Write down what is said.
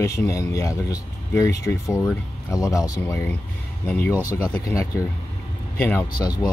And yeah, they're just very straightforward. I love Allison wiring. And then you also got the connector pinouts as well.